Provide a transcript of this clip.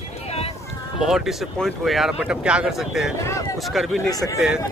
बहुत डिसअपॉइंट हुए यार, बट अब क्या कर सकते हैं, कुछ कर भी नहीं सकते हैं।